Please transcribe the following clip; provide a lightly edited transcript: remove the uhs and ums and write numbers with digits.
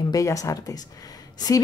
Bellas Artes. Si